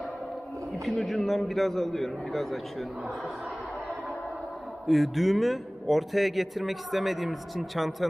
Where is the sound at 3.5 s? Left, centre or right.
Centre.